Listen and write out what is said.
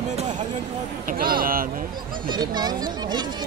चला जात है।